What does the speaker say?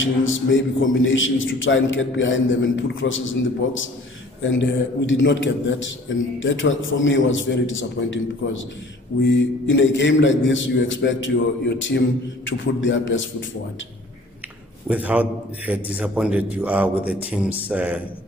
Maybe combinations to try and get behind them and put crosses in the box. And we did not get that. And that was, for me, was very disappointing because in a game like this, you expect your team to put their best foot forward. With how disappointed you are with the team's